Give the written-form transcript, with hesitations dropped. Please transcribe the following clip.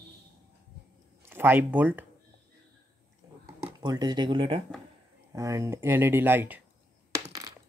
5 volt voltage regulator and LED light.